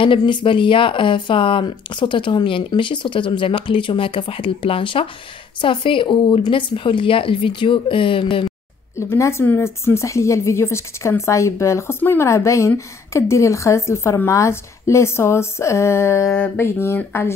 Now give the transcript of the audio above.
أنا بالنسبة ليا فصوتيتهم، يعني ماشي صوتيتهم زعما قليتهم هكا في واحد ال plancha صافي. والبنات سمحوا لي الفيديو، البنات تمسح ليا الفيديو فاش كنت كنصايب الخس. المهم راه باين كديري الخس، ال fromage، les sauces، باينين.